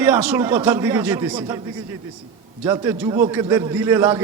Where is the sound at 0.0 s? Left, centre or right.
Centre.